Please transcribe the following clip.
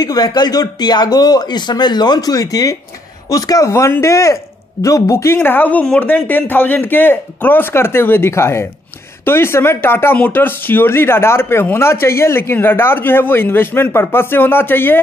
Vehicle जो Tiago इस समय लॉन्च हुई थी उसका वन डे जो बुकिंग रहा वो मोर देन 10,000 के क्रॉस करते हुए दिखा है। तो इस समय टाटा Motors surely radar पे होना चाहिए, लेकिन रडार जो है वो इन्वेस्टमेंट पर्पज से होना चाहिए।